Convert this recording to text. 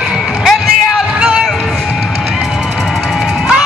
And the Absolutes.